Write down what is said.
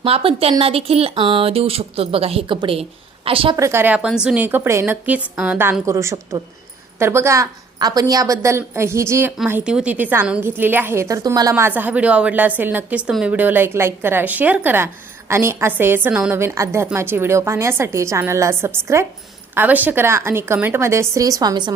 मग आपण त्यांना देखील देऊ शकतो बघा हे कपडे. अशा प्रकारे आपण जुने कपडे नक्कीच दान करू शकतो. तर बघा, आपण याबद्दल ही जी माहिती होती ती जाणून घेतलेली आहे. तर तुम्हाला माझा हा व्हिडिओ आवडला असेल, नक्कीच तुम्ही व्हिडिओला एक लाईक करा, शेअर करा आणि असेच नवनवीन अध्यात्माचे व्हिडिओ पाहण्यासाठी चॅनलला सबस्क्राईब अवश्य करा आणि कमेंटमध्ये श्री स्वामी.